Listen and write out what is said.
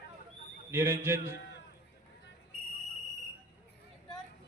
Niranjan.